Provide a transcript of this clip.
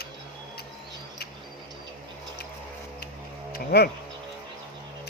Hal.